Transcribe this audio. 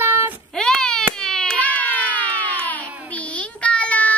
Red. Pink color.